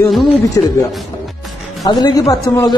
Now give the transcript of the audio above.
ഒന്ന് മൂപ്പിച്ചെടുക്കുക. അതിലേക്ക് പച്ചമുളക്,